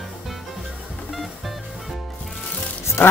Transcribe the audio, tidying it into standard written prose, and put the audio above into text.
Setelah